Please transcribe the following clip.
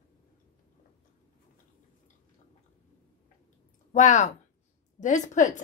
Wow, this puts